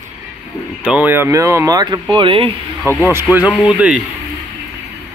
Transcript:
Então é a mesma máquina, porém algumas coisas mudam aí.